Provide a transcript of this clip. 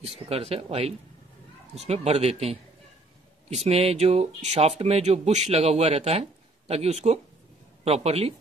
इस प्रकार से ऑयल उसमें भर देते हैं। इसमें जो शाफ्ट में जो बुश लगा हुआ रहता है ताकि उसको प्रॉपरली।